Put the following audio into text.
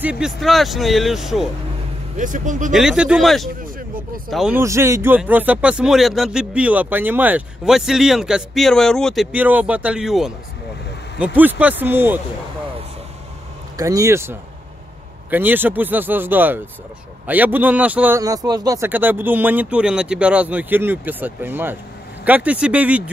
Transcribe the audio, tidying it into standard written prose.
Все бесстрашные или что? Если бы он бы Или ты думаешь... Режим, да он уже идет, просто посмотрят на дебила, понимаешь? Василенко с первой роты первого батальона. Ну пусть посмотрят. Конечно. Конечно, пусть наслаждаются. Хорошо. А я буду наслаждаться, когда я буду в мониторе на тебя разную херню писать, понимаешь? Как ты себя ведешь?